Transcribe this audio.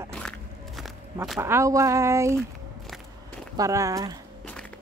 Mapaaway para.